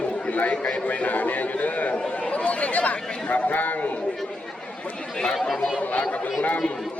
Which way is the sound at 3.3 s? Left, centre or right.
Left.